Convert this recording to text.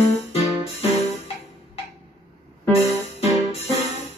(no speech)